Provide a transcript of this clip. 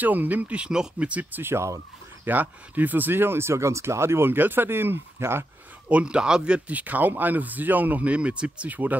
Nimmt dich noch mit 70 Jahren. Ja, die Versicherung ist ja ganz klar, die wollen Geld verdienen. Ja, und da wird dich kaum eine Versicherung noch nehmen mit 70, wo da